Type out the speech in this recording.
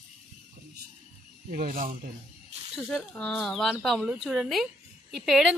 ఇగో ఇలా ఉంటాయి. చూసారు వానపాములు చూడండి. ఈ పేడని.